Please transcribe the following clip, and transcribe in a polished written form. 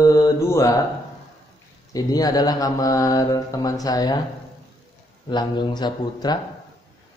Kedua, ini adalah kamar teman saya, Langgeng Saputra.